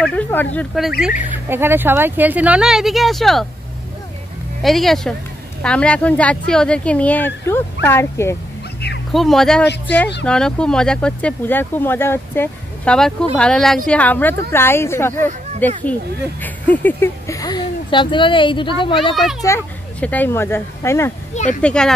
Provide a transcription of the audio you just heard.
Photoshoot করেছি। এখানে সবাই খেলছে। ননা এদিকে এসো, এদিকে এসো। আমরা এখন যাচ্ছি ওদেরকে নিয়ে একটু পার্কে। খুব মজা হচ্ছে, নন খুব মজা করছে, পূজার খুব মজা হচ্ছে, সবার খুব ভালো লাগছে। আমরা তো প্রায় দেখি, সব থেকে এই দুটো তো মজা করছে, সেটাই মজা, তাই না? এর থেকে আর।